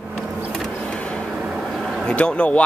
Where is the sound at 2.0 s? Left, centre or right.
Centre.